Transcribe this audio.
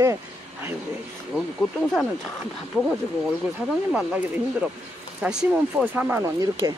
아이고, 여기 꽃동산은 참 바빠가지고 얼굴 사장님 만나기도 힘들어. 자, 시몬 4 4만원 이렇게.